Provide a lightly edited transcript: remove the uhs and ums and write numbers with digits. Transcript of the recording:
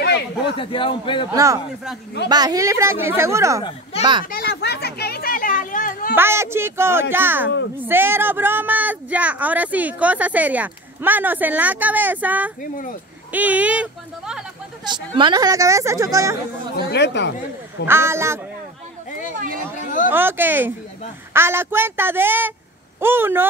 Vos te has tirado un pedo. No. Va, Gil y Franklin, ¿seguro? Va. De la fuerza que hice le salió de nuevo. Vaya, chicos, ya. Cero bromas, ya. Ahora sí, cosa seria. Manos en la cabeza. Y... Manos en la cabeza, Chocoya. Completa. A la... Ok. A la cuenta de 1.